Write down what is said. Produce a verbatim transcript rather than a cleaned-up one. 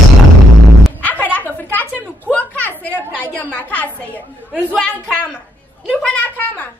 Aka da ka ka ce min ko ka sayar bragen ma ka sayar. In zo an kama. Ni kwa na kama.